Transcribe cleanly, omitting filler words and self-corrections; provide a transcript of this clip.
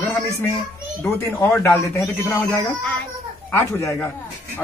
अगर हम इसमें 2-3 और डाल देते हैं तो कितना हो जाएगा? 8 हो जाएगा।